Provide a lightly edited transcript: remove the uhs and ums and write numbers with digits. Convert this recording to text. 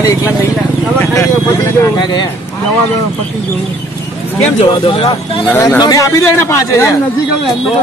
એકલા નહીં. કેમ જવા દો? તમે આપી દો એને 5000. નથી.